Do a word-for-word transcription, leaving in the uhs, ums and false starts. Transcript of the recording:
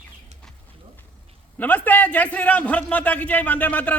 నమస్తే, జై శ్రీరామ్, భరత్ మాతాకి జై, వందే మాతరం.